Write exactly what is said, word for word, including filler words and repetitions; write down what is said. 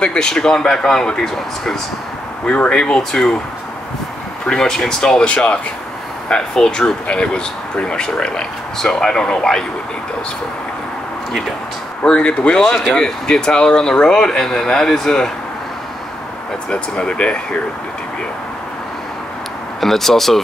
Think they should have gone back on with these ones, because we were able to pretty much install the shock at full droop and it was pretty much the right length. So I don't know why you would need those for anything. You don't. We're gonna get the wheel on and get, get Tyler on the road, and then that is a that's that's another day here at the D B O. And that's also